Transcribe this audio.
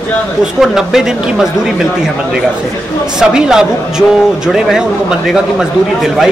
उसको 90 दिन की मजदूरी मिलती है मनरेगा से। सभी लाभुक जो जुड़े हुए हैं उनको मनरेगा की मजदूरी दिलवाई।